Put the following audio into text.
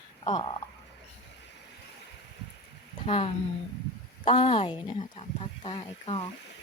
ทาง ใต้นะคะทางภาคใต้ก็